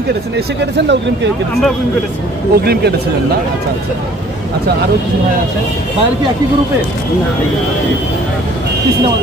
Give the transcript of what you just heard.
কেটেছেন? এসে কেটেছেন না অগ্রিম কেটেছেন? আমরা অগ্রিম কেটেছি। অগ্রিম কেটেছিলেন না? আচ্ছা আচ্ছা আচ্ছা। আরো কিছু ভাই আছে, ভাইয়ের কি একই গ্রুপে? কি সিনেমা?